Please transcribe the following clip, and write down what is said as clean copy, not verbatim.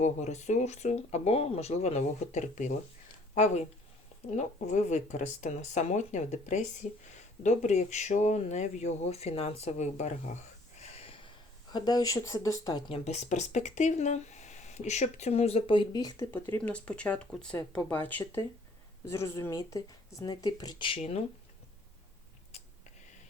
Ресурсу або, можливо, нового терпила. А ви? Ну, ви використана, самотня, в депресії. Добре, якщо не в його фінансових боргах. Гадаю, що це достатньо безперспективно. І щоб цьому запобігти, потрібно спочатку це побачити, зрозуміти, знайти причину.